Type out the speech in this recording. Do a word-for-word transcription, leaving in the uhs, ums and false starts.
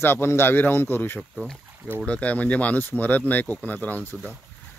आपण गावी राहून करू शकतो. एवढं काय म्हणजे माणूस मरत नाही कोकणात राहूनसुद्धा.